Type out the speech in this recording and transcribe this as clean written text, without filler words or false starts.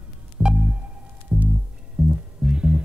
(no speech)